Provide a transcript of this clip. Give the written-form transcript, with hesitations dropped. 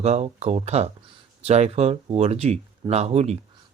गाव, कवठा, जायफळ, वर्जी, नाहोली.